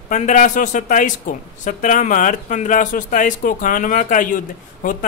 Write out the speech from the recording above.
1527 को 17 मार्च 1527 को खानवा का युद्ध होता।